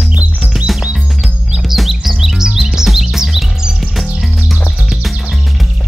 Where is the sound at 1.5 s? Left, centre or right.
Centre.